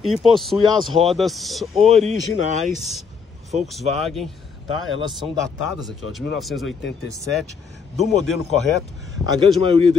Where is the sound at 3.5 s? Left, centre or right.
Centre.